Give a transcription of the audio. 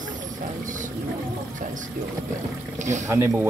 35、36那边。因为它内部。